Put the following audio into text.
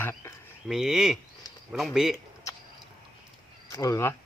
มี มันต้องบิ เออเนาะ